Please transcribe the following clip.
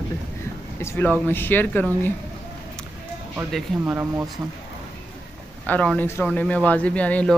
इस व्लॉग में शेयर करूँगी। और देखें हमारा मौसम, अराउंडिंग सराउंडिंग में आवाज़ें भी आ रही हैं। लोग।